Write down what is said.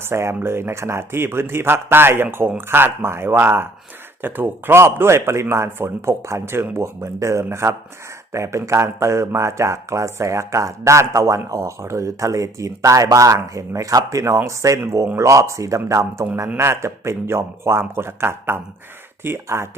แซมเลยในขณะที่พื้นที่ภาคใต้ยังคงคาดหมายว่า จะถูกครอบด้วยปริมาณฝนผกผันเชิงบวกเหมือนเดิมนะครับ แต่เป็นการเติมมาจากกระแสอากาศด้านตะวันออกหรือทะเลจีนใต้บ้างเห็นไหมครับ พี่น้องเส้นวงรอบสีดำๆตรงนั้นน่าจะเป็นหย่อมความกดอากาศต่ำ ที่อาจจะ